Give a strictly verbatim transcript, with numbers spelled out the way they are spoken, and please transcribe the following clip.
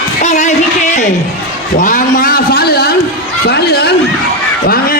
ว่าไงพี่เค วางมาฟ้าเหลือง ฟ้าเหลือง วางไง